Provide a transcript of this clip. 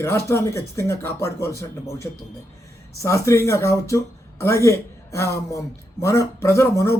రాష్ట్రాన్ని ఖచ్చితంగా కాపాడుకోవాల్సిన భవిష్యత్తు ఉంది. శాస్త్రీయంగా కావచ్చు, అలాగే మన ప్రజల.